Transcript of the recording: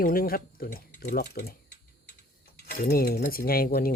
นิ้วหนึ่งครับ ตัวนี้ ตัวล็อกตัวนี้ ตัวนี้มันสิใหญ่กว่านิ้ว